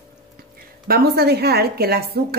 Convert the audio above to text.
Vamos a dejar que el azúcar